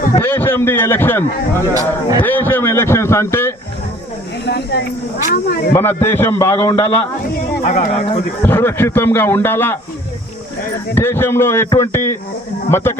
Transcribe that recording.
దేశంది election, దేశం elections అంటే మన దేశం బాగా ఉండాలా, సురక్షితంగా ఉండాలా, దేశంలో ఎటువంటి మత.